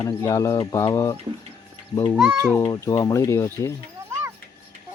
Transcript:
કારણ કે હાલ ભાવ બહુ ઊંચો જોવા મળી રહ્યો છે.